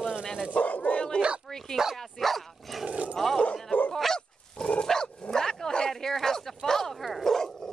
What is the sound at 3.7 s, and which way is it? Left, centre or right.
Dog, left.